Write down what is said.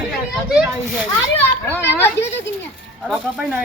આર્યું આપણું મેં બધું તો કિન્યા. આ તો કપાઈ.